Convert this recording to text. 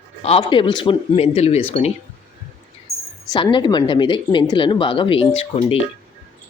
Half table spoon మెంతులు వేసుకొని సన్నటి మంట మీద మెంతులను బాగా వేయించుకోండి.